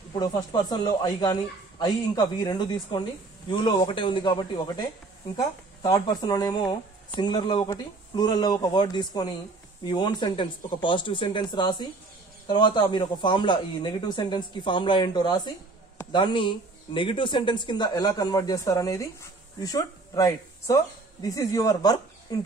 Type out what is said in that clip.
ఇప్పుడు first person లో I కానీ, ఐ ఇంకా వి రెండు తీసుకోండి. యూలో ఒకటే ఉంది కాబట్టి ఒకటే. ఇంకా థర్డ్ పర్సన్ లోనేమో సింగులర్ లో ఒకటి, ప్లూరల్ లో ఒక వర్డ్ తీసుకొని మీ ఓన్ సెంటెన్స్, ఒక పాజిటివ్ సెంటెన్స్ రాసి, తర్వాత మీరు ఒక ఫార్ములా, ఈ నెగిటివ్ సెంటెన్స్ కి ఫార్ములా ఏంటో రాసి, దాన్ని నెగిటివ్ సెంటెన్స్ కింద ఎలా కన్వర్ట్ చేస్తారనేది you should write. So this is your work in.